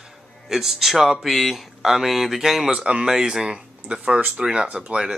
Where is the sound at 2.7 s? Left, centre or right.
Right.